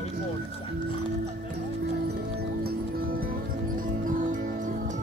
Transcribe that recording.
(no speech)